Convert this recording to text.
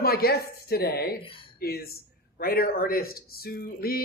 My guests today is writer-artist Sue Lee.